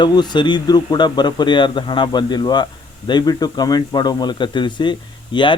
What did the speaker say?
ಎಲ್ಲವೂ ಸರಿ ಇದ್ದರೂ ಕೂಡ ಬರ ಪರಿಹಾರದ ಹಣ ಬಂದಿಲ್ವಾ? ದಯವಿಟ್ಟು ಕಮೆಂಟ್ ಮಾಡೋ ಮೂಲಕ ತಿಳಿಸಿ. ಯಾರು.